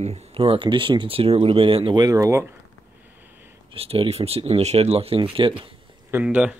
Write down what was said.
Alright condition, consider it would have been out in the weather a lot. Just dirty from sitting in the shed like things get. And